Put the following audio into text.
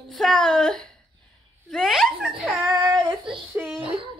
So this is her. This is she.